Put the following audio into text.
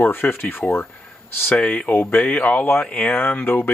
54, say, obey Allah and obey.